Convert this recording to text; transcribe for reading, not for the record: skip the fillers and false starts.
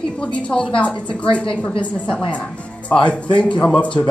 People have you told about It's a Great Day for Business Atlanta? I think I'm up to about